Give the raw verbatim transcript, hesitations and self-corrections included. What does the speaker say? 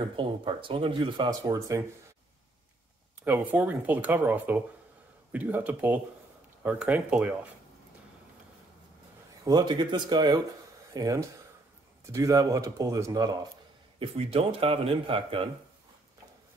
And pull them apart. So I'm gonna do the fast forward thing. Now before we can pull the cover off though, we do have to pull our crank pulley off. We'll have to get this guy out, and to do that we'll have to pull this nut off. If we don't have an impact gun,